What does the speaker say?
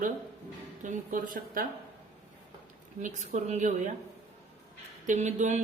तुम्ही करू शकता. मिक्स करून घेऊया. ते मी दोन.